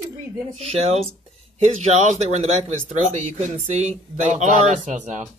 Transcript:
Shells. His jaws that were in the back of his throat that you couldn't see, they are Oh, God, that smells now.